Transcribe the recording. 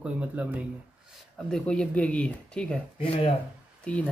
कोई मतलब नहीं है। अब देखो ये बेगी है, ठीक है, 3000।